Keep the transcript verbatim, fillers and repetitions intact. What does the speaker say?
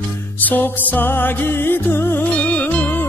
속삭이듯.